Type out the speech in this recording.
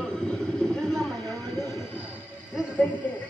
This is not my hair. This is fake hair.